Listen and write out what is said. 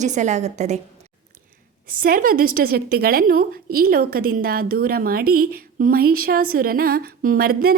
ಪೂಜಿಸಲಾಗುತ್ತದೆ. ಸರ್ವ ದುಷ್ಟಶಕ್ತಿಗಳನ್ನು ಈ ಲೋಕದಿಂದ ದೂರ ಮಾಡಿ ಮಹಿಷಾಸುರನ ಮರ್ದನ.